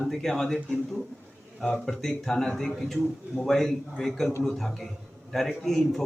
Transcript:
থেকে আমাদের কিন্তু প্রত্যেক থানাতে কিছু মোবাইল ভেহিকলগুলো থাকে, ডাইরেক্টলি।